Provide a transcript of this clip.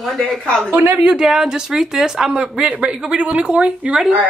One day at college. Whenever you down, just read this. I'm going to read it. You going to read it with me, Corey? You ready? All right,